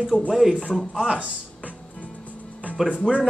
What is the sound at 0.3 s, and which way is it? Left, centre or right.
Speech, centre.